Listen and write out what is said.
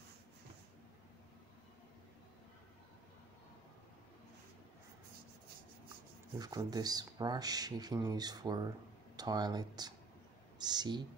We've got this brush you can use for toilet seat.